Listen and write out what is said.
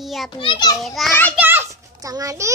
Siap bendera. Jangan.